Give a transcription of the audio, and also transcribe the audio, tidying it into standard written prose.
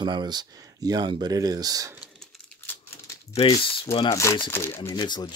When I was young, but it is well, not basically. I mean, it's legit.